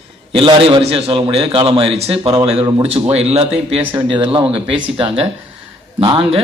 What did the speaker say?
எல்லாரையும் வரிசையாக சொல்ல முடியாது, காலமாயிருச்சு, பரவாயில்ல, இதோட முடிச்சுக்குவோம். எல்லாத்தையும் பேச வேண்டியதெல்லாம் அவங்க பேசிட்டாங்க. நாங்கள்.